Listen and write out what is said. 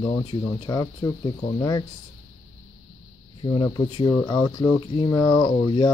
You don't have to. Click on next. If you want to put your Outlook email or Yahoo.